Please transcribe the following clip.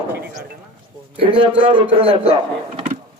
Trinetra, Rudranetra.